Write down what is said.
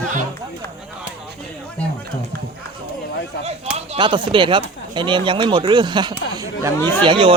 9-11 9-11ครับ ไอเนมยังไม่หมดเรื่องครับยังมีเสียงอยู่